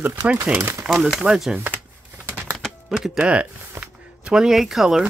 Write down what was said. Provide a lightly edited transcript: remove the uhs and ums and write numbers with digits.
The printing on this legend. Look at that. 28 color.